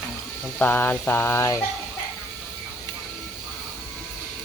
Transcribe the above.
น้ำตาลทราย